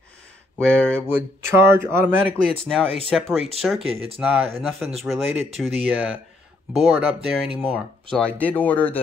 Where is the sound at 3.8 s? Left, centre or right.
Right.